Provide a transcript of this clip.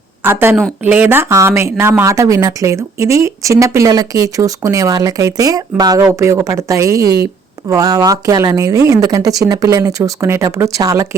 అతను లేదా ఆమె నా మాట వినట్లేదు. ఇది చిన్నపిల్లలకి చూసుకునే వాళ్ళకైతే బాగా ఉపయోగపడతాయి ఈ వాక్యాలు అనేవి. ఎందుకంటే చిన్నపిల్లల్ని చూసుకునేటప్పుడు చాలా.